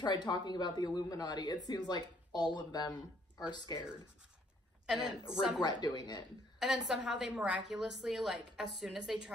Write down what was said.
Tried talking about the Illuminati, it seems like all of them are scared and then regret doing it. And then somehow they miraculously, like, as soon as they try